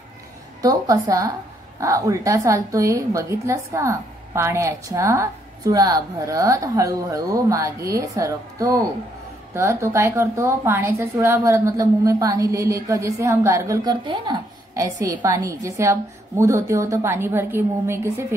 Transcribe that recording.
तो कसा उलटा चालतोय बघितलंस का? पाण्याच्या चुळा भरत हळूहळू मागे सरकतो. तर तो काय करतो? पाण्याचा चुळा भरत, मतलब मुंह में पानी ले लेकर, जैसे हम गार्गल करते हैं ना, ऐसे पानी, जैसे आप मुंह धोते हो तो पानी भर के मुंह में कैसे.